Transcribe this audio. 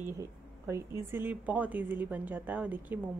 ये है और ये इजीली, बहुत इजीली बन जाता है। और देखिए मोमो।